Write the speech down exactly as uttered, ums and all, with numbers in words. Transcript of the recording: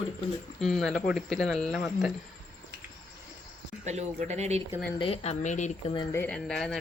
ഉം, നല്ല പൊടിപ്പില് നല്ല മത്തൻ. ഇപ്പൊ ലൂകുട്ടൻ ഇവിടെ ഇരിക്കുന്നുണ്ട്, അമ്മയുടെ ഇരിക്കുന്നുണ്ട്, രണ്ടാളെ.